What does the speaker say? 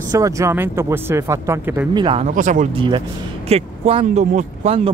Questo ragionamento può essere fatto anche per Milano. Cosa vuol dire? Che quando